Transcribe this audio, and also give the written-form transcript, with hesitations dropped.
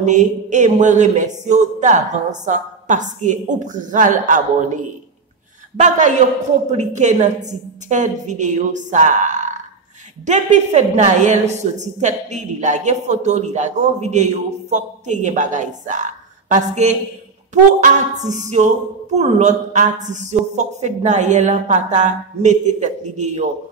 E mwen remèsye w davans paske ou pral abòne. Bagay yo konplike nan ti tèt videyo sa. Depi Fednaelle soti tèt li, li lage foto, li lage yon videyo, fòk te gen bagay sa. Paske pou atis yo, pou lòt atis yo, fòk Fednaelle pa ta mete tèt li deyò.